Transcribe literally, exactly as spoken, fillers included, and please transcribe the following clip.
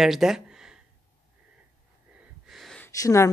Yerde. Şunlar.